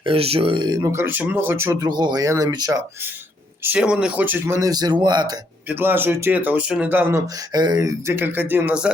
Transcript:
Ну, короче, много чого другого я намічав. Ще вони хочуть мене взірвати, підлажують це. Ось що недавно, декілька днів назад.